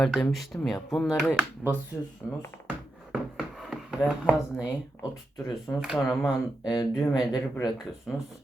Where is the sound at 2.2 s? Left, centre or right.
Centre.